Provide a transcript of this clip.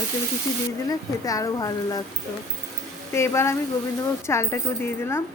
নারকেল কুচি দিয়ে দিলে খেতে আরও ভালো লাগতো। তো এবার আমি গোবিন্দভোগ চালটাকেও দিয়ে দিলাম।